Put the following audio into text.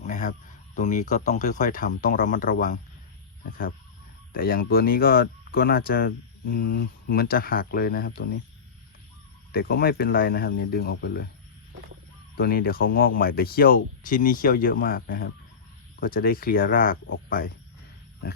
นะครับ ตรงนี้ก็ต้องค่อยๆทำต้องระมัดระวัง นะครับ แต่อย่างตัวนี้ก็น่าจะ เหมือนจะหักเลยนะครับ ตัวนี้ แต่ก็ไม่เป็นไรนะครับนี่ดึงออกไปเลย ตัวนี้เดี๋ยวเขางอกใหม่แต่เขี้ยวชิ้นนี้เขี้ยวเยอะมากนะครับ ก็จะได้เคลียร์รากออกไป นะ